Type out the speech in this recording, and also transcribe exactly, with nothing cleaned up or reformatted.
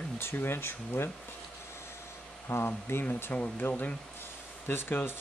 Two inch width um, beam that we're building. This goes